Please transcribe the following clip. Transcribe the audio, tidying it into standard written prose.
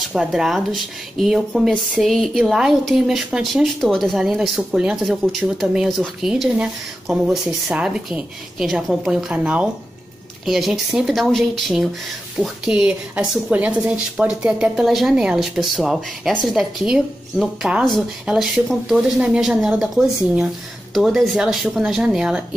Quadrados, e eu comecei, e lá eu tenho minhas plantinhas todas, além das suculentas eu cultivo também as orquídeas, né? Como vocês sabem, quem já acompanha o canal. E a gente sempre dá um jeitinho, porque as suculentas a gente pode ter até pelas janelas, pessoal. Essas daqui, no caso, elas ficam todas na minha janela da cozinha. Todas elas ficam na janela.